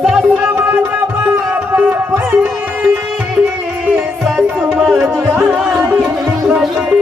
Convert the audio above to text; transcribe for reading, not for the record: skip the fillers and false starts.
सासरा माझ्या बापा परी, सासू माझी आई.